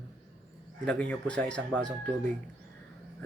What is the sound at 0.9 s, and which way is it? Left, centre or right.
Speech, centre.